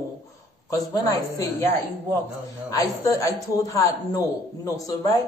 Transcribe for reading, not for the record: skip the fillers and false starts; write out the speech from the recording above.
Because when I say, yeah, it works. No, no, I told her no, no. So right.